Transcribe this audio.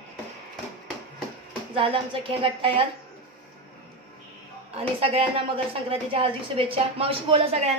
झालं आमचं खेंगाट तयार. आणि सगळ्यांना मकर संक्रांतीच्या हार्दिक शुभेच्छा. मावशी बोला सगळ्यांना.